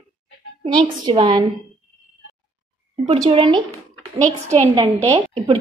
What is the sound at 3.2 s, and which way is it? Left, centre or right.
Speech, right.